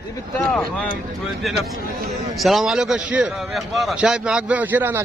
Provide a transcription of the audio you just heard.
السلام عليكم يا الشيخ. أخبارك؟ شايف معاك بيع وشراء أنا.